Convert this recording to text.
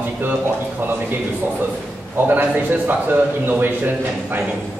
Or economic resources, organization structure, innovation, and timing.